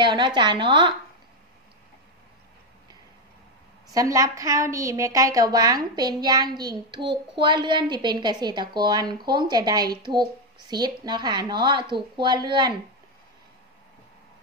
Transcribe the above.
วเนาะจ้าเนาะ สำหรับข่าวนี้แม่ไก่ก็หวังเป็นอย่างยิ่งทุกครัวเรือนที่เป็นเกษตรกรคงจะได้ทุกสิทธิ์เนาะค่ะเนาะ ทุกครัวเรือน